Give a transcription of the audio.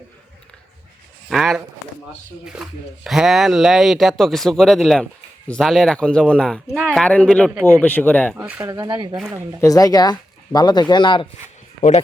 আর fan light এত কিছু করে দিলাম, জালে রাখন যাব না, কারেন্ট বিল উঠবো বেশি করে। তো জায়গা ভালো থাকেন। আর ওটা।